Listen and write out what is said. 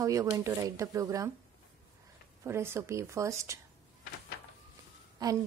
How you are going to write the program for SOP first, and